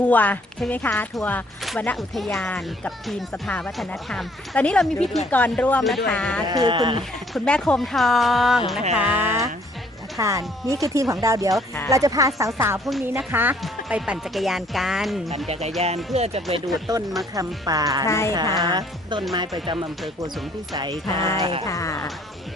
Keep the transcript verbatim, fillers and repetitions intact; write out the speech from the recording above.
ทัวร์ใช่ไหมคะ ทัวร์วนอุทยานกับทีมสภาวัฒนธรรม ตอนนี้เรามีพิธีกรร่วมนะคะ คือคุณคุณแม่โคมทองนะคะ ค่ะนี่คือทีมของเราเดี๋ยว เราจะพาสาวๆพวกนี้นะคะ ไปปั่นจักรยานกัน ปั่นจักรยานเพื่อจะไปดูต้นมะขามป่า ใช่ นะคะ ค่ะ ต้นไม้ประจำอำเภอโกสุมพิสัย ใช่ค่ะ ค่ะ